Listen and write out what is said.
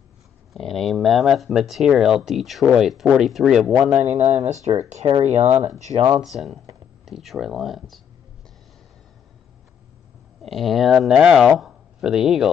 And a Mammoth Material, Detroit, 43 of 199, Mr. Kerryon Johnson, Detroit Lions. And now for the Eagles.